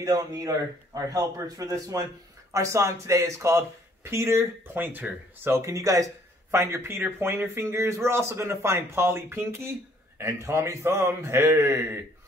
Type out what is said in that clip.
We don't need our helpers for this one. Our song today is called Peter Pointer. So can you guys find your Peter Pointer fingers? We're also going to find Polly Pinky and Tommy Thumb. Hey!